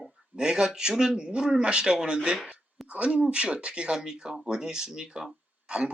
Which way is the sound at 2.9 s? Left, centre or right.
Right.